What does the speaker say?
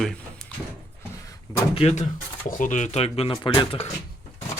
Банкети, походу, так якби на палетах.